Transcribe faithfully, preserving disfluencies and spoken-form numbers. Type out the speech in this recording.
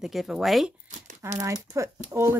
the giveaway, and I've put all